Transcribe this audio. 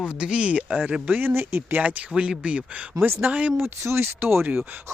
Дві рибини і п'ять хлібів. Ми знаємо цю історію.